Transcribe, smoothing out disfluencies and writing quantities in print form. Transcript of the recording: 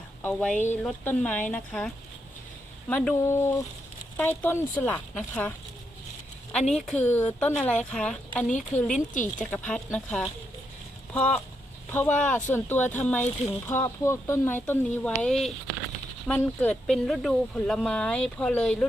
เอาไว้รดต้นไม้นะคะ มาดูใต้ต้นสละนะคะ อันนี้คือต้นอะไรคะ อันนี้คือลิ้นจี่จักรพรรดินะคะ เพราะว่าส่วนตัวทำไมถึงเพาะพวกต้นไม้ต้นนี้ไว้ มันเกิดเป็นฤดูผลไม้ พอเลยฤ